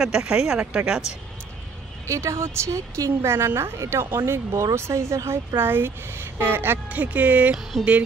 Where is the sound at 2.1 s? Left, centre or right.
Right; by 7.6 s centre.